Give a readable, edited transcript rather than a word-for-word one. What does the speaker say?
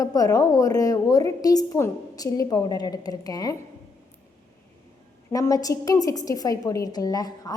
அப்புறம் ஒரு teaspoon chilli powder எடுத்திருக்கேன். நம்ம சிக்கன் 65 பொடி இருக்குல்ல,